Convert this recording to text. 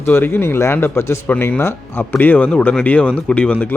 பொறுத்த வரைக்கும் நீங்கள் லேண்டை பர்ச்சேஸ் பண்ணிங்கன்னா அப்படியே வந்து உடனடியாக வந்து குடி வந்துக்கலாம்.